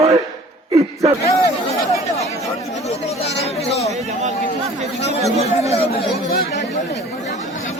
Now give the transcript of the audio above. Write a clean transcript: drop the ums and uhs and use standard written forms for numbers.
ইচ্ছা।